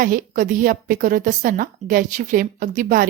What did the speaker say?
आहे. कधीही आप्पे करत असताना गॅसची फ्लेम अगदी बारीक.